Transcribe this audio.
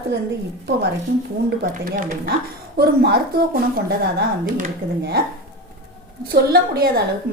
இப்போ வரைக்கும் பூண்டு பார்த்தீங்க அப்படின்னா ஒரு மருத்துவ குணம் கொண்டதாக தான் வந்து இருக்குதுங்க. சொல்ல முடியாத அளவுக்கு.